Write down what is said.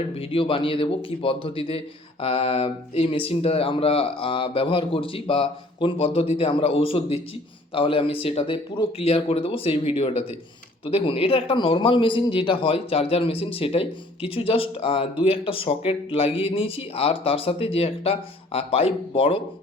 Video বানিয়ে দেবো কী পদ্ধতিতে এই মেশিনটা আমরা ব্যবহার করছি বা কোন পদ্ধতিতে আমরা ঔষধ দিচ্ছি, তাহলে আমি সেটাতে পুরো ক্লিয়ার করে দেবো সেই ভিডিওটাতে। তো দেখুন, এটা একটা নর্মাল মেশিন যেটা হয় চার্জার মেশিন, সেটাই কিছু জাস্ট দুই একটা সকেট লাগিয়ে নিয়েছি, আর তার সাথে যে একটা পাইপ বড়।